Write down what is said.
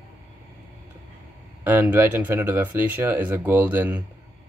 And right in front of the Rafflesia is a golden